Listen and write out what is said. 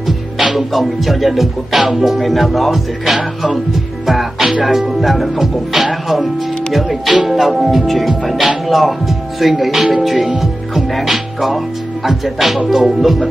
Tao luôn cầu nguyện cho gia đình của tao một ngày nào đó sẽ khá hơn, và anh trai của tao đã không còn phá hơn. Nhớ ngày trước tao còn nhiều chuyện phải đáng lo, suy nghĩ về chuyện không đáng có. Anh trai tao vào tù lúc mà.